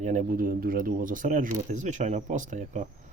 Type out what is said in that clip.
Я не буду дуже довго зосереджуватись. Звичайна паста, яка